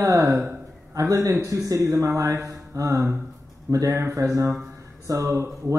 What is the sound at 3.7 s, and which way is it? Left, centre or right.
Speech, right.